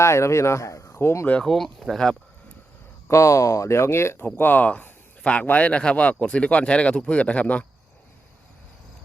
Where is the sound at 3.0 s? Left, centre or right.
Left.